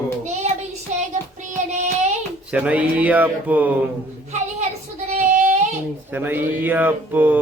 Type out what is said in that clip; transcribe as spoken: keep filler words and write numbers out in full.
നെയ്യഭിഷേക പ്രിയനേ. ശരണയ്യപ്പോ. ഹരിഹരസുതനേ. ശരണയ്യപ്പോ.